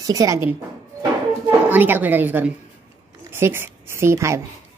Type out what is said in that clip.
6 राखिदिउँ अनि calculator use गरौँ। 6 C5।